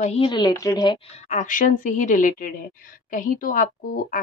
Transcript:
वही रिलेटेड है, एक्शन से ही रिलेटेड है। कहीं तो आपको।